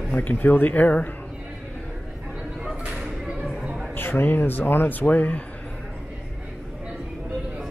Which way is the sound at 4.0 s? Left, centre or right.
Left.